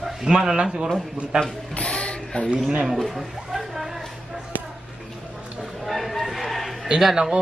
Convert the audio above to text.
Ugma na lang siguro, buntag. Ay, yun na, magod ko. Ina lang ko.